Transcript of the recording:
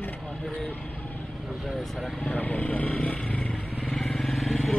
آمر پروژه سرک قره‌باغ. این.